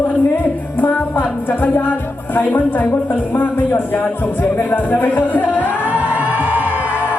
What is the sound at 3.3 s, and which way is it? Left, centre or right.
Speech, left.